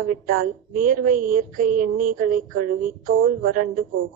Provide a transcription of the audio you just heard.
விட்டால், வியர்வை இயற்கை எண்ணெய்களைக் கழுவி, தோல் வறண்டு போகும்.